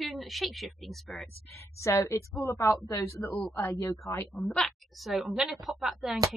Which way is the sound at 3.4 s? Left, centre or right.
Left.